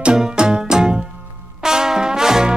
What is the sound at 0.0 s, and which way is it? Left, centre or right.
Music, centre.